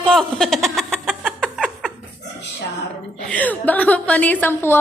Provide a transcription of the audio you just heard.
Ako. Si Sharon talaga. Baka mapanisan po.